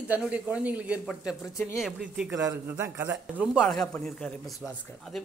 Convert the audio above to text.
தன்னுடைய குழந்தைங்களுக்கு ஏற்பட்ட பிரச்சனையை எப்படி தீர்க்கிறாருங்கிறது தான் கதை. ரொம்ப அழகாக பண்ணியிருக்காரு எம்.எஸ். பாஸ்கர். அதே.